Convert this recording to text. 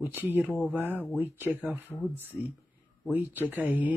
Uchiirova, woicheka vhudzi, woicheka.